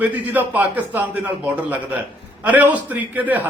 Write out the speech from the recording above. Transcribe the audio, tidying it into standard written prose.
دی جیہدا پاکستان دے نال بارڈر لگدا ہے۔ ارے اس طریقے دے۔